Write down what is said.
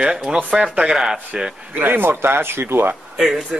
Un'offerta grazie. Grazie. Li mortacci tua.